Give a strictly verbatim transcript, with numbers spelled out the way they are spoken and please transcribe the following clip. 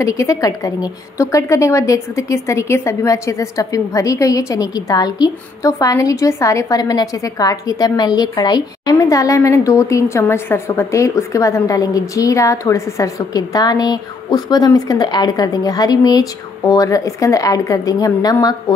तरीके से कट करेंगे। तो कट करने के बाद देख सकते हैं किस तरीके से सभी में अच्छे से स्टफिंग भरी गई है चने की दाल की। तो फाइनली जो है सारे फरे मैंने अच्छे से काट लिए थे। मैंने लिए कढ़ाई में डाला है मैंने दो तीन चम्मच सरसों का तेल। उसके बाद हम डालेंगे जीरा, थोड़े से सरसों के दाने। उसके बाद हम इसके अंदर ऐड कर देंगे हरी मिर्च और इसके अंदर ऐड कर देंगे हम नमक।